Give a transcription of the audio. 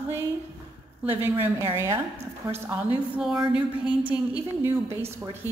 Lovely living room area. Of course, all new floor, new painting, even new baseboard heat.